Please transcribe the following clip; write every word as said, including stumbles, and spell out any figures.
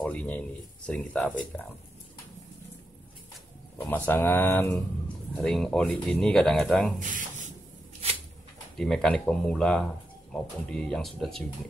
Olinya ini sering kita abaikan. Pemasangan ring oli ini kadang-kadang di mekanik pemula maupun di yang sudah